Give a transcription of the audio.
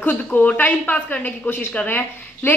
खुद को time pass करने की कोशिश कर रहे हैं।